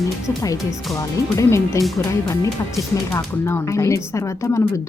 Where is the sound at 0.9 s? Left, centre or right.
Left.